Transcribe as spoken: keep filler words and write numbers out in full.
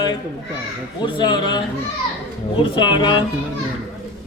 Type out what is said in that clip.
ಮೂರು ಸಾವಿರ, ಮೂರು ಸಾವಿರ.